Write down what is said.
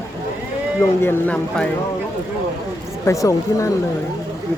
โรงเย็นนำไปส่งที่นั่นเลยอีก